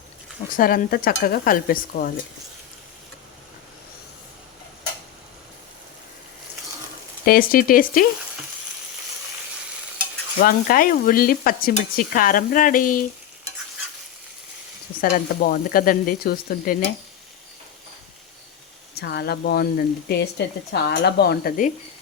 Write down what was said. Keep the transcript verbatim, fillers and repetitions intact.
ఒకసారి అంతా చక్కగా కలిపేసుకోవాలి. టేస్టీ టేస్టీ వంకాయ ఉల్లి పచ్చిమిర్చి కారం రెడీ. చూసారు ఎంత బాగుంది కదండి, చూస్తుంటేనే చాలా బాగుందండి. టేస్ట్ అయితే చాలా బాగుంటుంది.